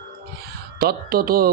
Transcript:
তত্ত্বত।